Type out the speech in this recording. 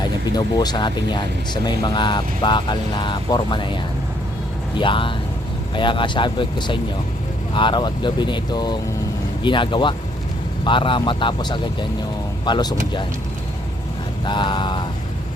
Yan, yung binubuhusan natin yan sa may mga bakal na forma na yan. Yan. Kaya kasabi ko sa inyo, araw at gabi na itong ginagawa para matapos agad yan yung palusong dyan. At